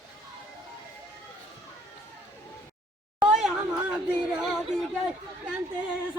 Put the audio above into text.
ওই আমাদের দিকে।